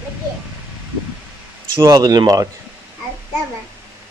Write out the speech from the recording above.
شو هذا اللي معك؟ السمك.